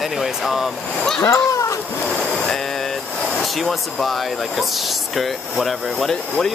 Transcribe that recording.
Anyways, and she wants to buy like a skirt, whatever. What do you